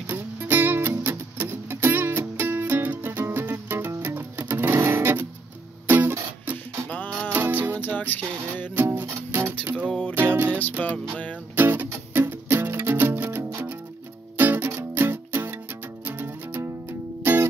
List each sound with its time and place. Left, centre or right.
0.1 s music: right
7.3 s music: right
8.0 s music: left
8.7 s music: right
9.8 s music: centre
10.3 s music: right
10.8 s music: centre
11.5 s music: right
13.4 s music: right
14.3 s music: right